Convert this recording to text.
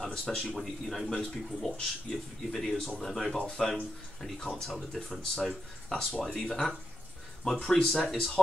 Especially when you know most people watch your videos on their mobile phone and you can't tell the difference, so that's what I leave it at. My preset is